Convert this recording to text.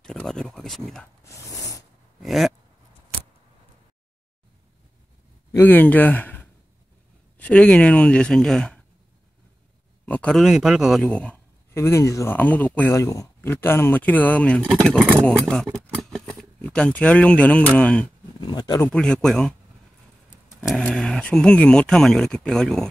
들어가도록 하겠습니다. 예. 여기 이제 쓰레기 내놓은 데서 이제 뭐 가로등이 밝아가지고 새벽에 이제 아무도 없고 해가지고 일단은 뭐 집에 가면 부피가 크고 해가 일단 재활용 되는 거는 뭐 따로 분리했고요. 선풍기 모타만 이렇게 빼가지고.